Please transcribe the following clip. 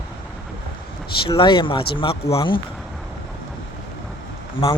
신라의 마지막 왕.